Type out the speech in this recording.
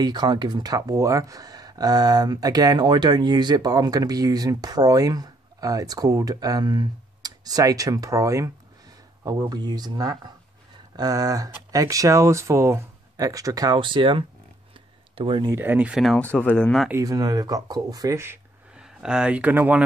You can't give them tap water. Again, I don't use it, but I'm going to be using Prime. It's called Sachem Prime. I will be using that. Eggshells for extra calcium. They won't need anything else other than that, even though they've got cuttlefish. You're going to want to